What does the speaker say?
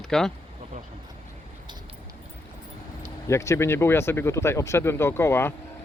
Zapraszam. Jak ciebie nie było, ja sobie go tutaj obszedłem dookoła.